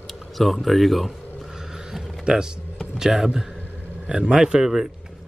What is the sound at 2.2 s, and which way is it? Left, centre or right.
A man's voice, centre.